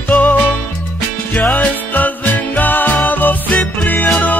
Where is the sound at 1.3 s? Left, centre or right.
Left.